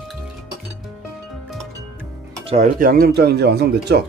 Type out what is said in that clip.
자, 이렇게 양념장 이제 완성됐죠?